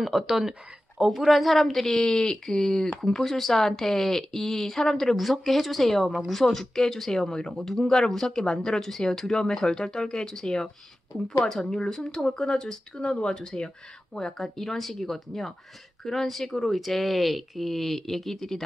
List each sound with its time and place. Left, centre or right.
0.0 s speech: centre
1.1 s speech: centre